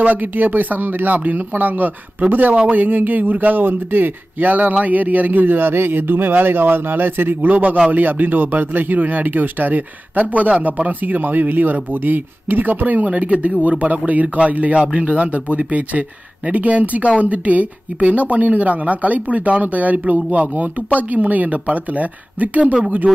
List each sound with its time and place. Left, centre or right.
0.0 s speech: right
7.5 s speech: right